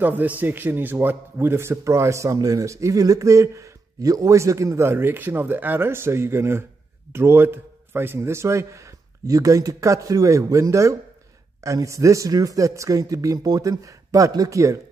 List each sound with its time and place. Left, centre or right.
0.0 s a man's voice: right